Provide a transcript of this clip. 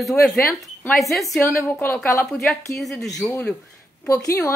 Do evento, mas esse ano eu vou colocar lá pro dia 15 de julho, um pouquinho.